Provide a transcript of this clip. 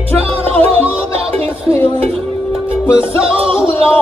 Trying to hold back these feelings for so long.